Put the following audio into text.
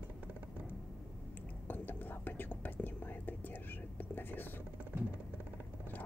Он там лапочку поднимает и держит на весу.